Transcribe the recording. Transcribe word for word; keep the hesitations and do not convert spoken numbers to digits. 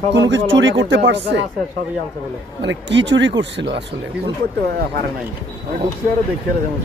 কোনো কিছু চুরি করতে পারছে? সবই আনছে বলে। মানে কি চুরি করছিল আসলে? কিছু করতে পারে নাই, মানে ঢুকছে আর দেখে।